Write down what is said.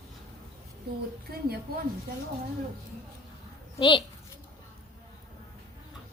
ดูดขึ้นอย่าพ่นจะโล่งแล้วลูก นี่